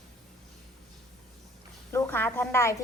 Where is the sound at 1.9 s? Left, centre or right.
Centre.